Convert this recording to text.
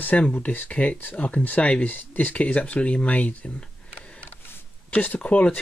Assembled this kit, I can say this kit is absolutely amazing. Just the quality.